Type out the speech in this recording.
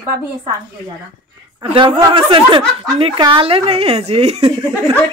अभी ये शांत हो जा रहा। डब्बा में से निकाले नहीं है जी।